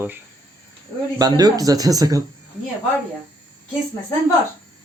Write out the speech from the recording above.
Var. Öyle Bende yok ki zaten sakal. Niye var ya? Kesmesen var.